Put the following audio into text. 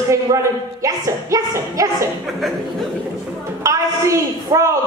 Came running. Yes, sir. Yes, sir. Yes, sir. I see frogs.